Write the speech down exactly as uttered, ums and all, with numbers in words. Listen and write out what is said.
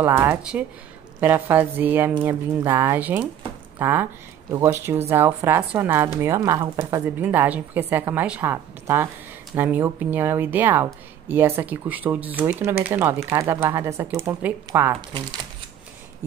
Chocolate para fazer a minha blindagem, tá? Eu gosto de usar o fracionado meio amargo para fazer blindagem, porque seca mais rápido, tá? Na minha opinião, é o ideal. E essa aqui custou dezoito reais e noventa e nove centavos. Cada barra dessa aqui eu comprei quatro.